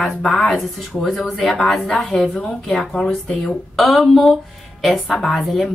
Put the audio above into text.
As bases, essas coisas, eu usei a base da Revlon, que é a Color Stay. Eu amo essa base, ela é